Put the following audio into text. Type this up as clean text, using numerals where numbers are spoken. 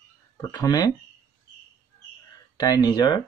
প্ৰথমে তাই নিজৰ।